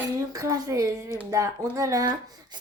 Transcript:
클래스 유진입니다. 오늘은.